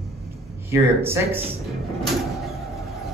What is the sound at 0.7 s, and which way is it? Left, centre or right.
Speech, centre.